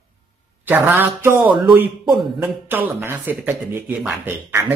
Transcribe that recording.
ចរាចរណ៍លុយពន្ធនិងចលនាសេដ្ឋកិច្ចធនាគារបានទេអា។